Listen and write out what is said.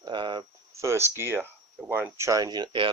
first gear. It won't change out.